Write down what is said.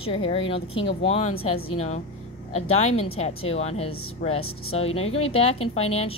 Here, you know, the King of Wands has, you know, a diamond tattoo on his wrist. So, you know, you're going to be back in financial.